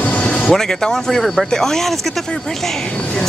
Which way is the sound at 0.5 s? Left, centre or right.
Centre.